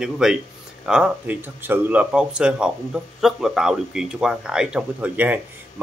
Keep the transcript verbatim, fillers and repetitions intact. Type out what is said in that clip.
Nha quý vị. Đó, thì thật sự là pê o xê họ cũng rất rất là tạo điều kiện cho Quang Hải trong cái thời gian.